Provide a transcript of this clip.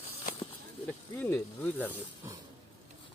এটা কি নেট বুঝলাম না।